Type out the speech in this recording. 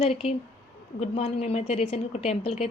అందరికీ good morning. మేమైతే రీసెంట్గా ఒక టెంపుల్కి.